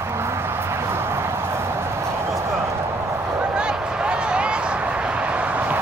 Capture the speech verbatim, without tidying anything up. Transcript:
Almost done. All right, Trish.